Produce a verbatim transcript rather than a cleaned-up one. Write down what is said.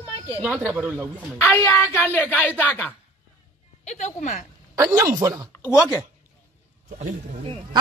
Non, an tɛ baro la wuli ma. A y'a kan de k'a ye t'a kan. I tɛ kuma. An ɲɛ mun fɔ la? Wo kɛ. Ale le tɛ wuli.